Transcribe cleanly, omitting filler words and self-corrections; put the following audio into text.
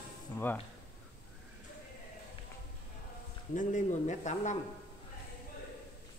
Vâng. Nâng lên 1m85.